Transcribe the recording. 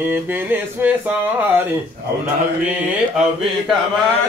بنصف صار أو نحوه أو بكمال.